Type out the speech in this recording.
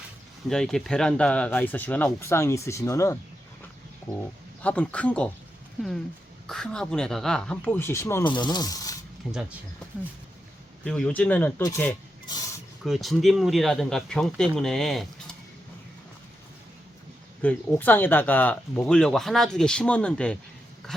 이제 이렇게 베란다가 있으시거나 옥상이 있으시면은 그 화분 큰 거, 큰 화분에다가 한 포기씩 심어 놓으면은 괜찮지. 그리고 요즘에는 또 이렇게 그 진딧물이라든가 병 때문에 그 옥상에다가 먹으려고 하나 두 개 심었는데.